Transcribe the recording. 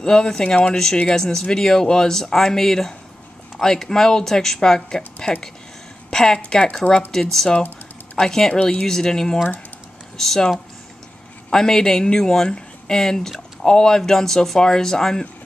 The other thing I wanted to show you guys in this video was I made, like, my old texture pack got corrupted, so I can't really use it anymore. So I made a new one, and all I've done so far is I'm